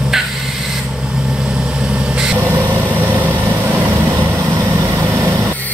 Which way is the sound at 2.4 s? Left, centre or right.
Right.